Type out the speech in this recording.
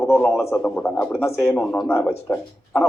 பக்கம் உள்ளவங்களாம் சத்தம் போட்டாங்க. அப்படி தான் செய்யணும்னு வச்சுட்டாங்க. ஆனால்